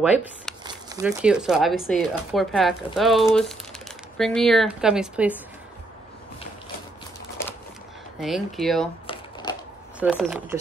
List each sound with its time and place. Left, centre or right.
0.0 s speech: centre
8.2 s speech: centre
9.0 s a sound: centre
9.9 s speech: centre